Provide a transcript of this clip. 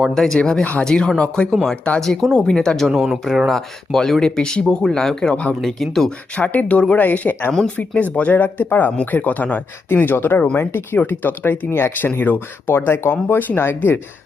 পর্দায় যেভাবে হাজির হন অক্ষয় কুমার, তা যে কোনো অভিনেতার জন্য অনুপ্রেরণা। বলিউডে পেশিবহুল নায়কের অভাব নেই, কিন্তু 60-এর দোরগোড়ায় এসে এমন ফিটনেস বজায় রাখতে পারা মুখের কথা নয়। তিনি যতটা রোম্যান্টিক হিরো, ঠিক ততটাই তিনি অ্যাকশন হিরো। পর্দায় কম বয়সী নায়কদের।